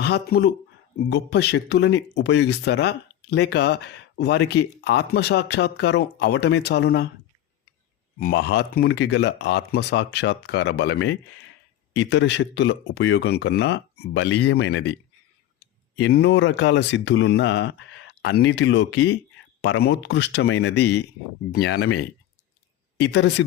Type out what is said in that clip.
మహాత్ములు గొప్ప శక్తులని ఉపయోగిస్తారా, లేక వారికి ఆత్మసాక్షాత్కారం అవటమే చాలునా? మహాత్మునికి గల ఆత్మసాక్షాత్కార బలమే ఇతర శక్తుల ఉపయోగం కన్నా బలీయమైనది. ఎన్నో రకాల సిద్ధులున్నా అన్నిటిలోకి పరమోత్కృష్టమైనది జ్ఞానమే. ఇతర.